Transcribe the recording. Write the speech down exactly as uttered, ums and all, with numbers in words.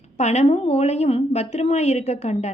பணமும் ஓலையும் பத்திரமாயிருக்க கண்டான்.